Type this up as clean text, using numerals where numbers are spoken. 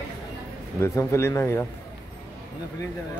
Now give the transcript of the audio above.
Deseo un feliz Navidad. Una feliz Navidad.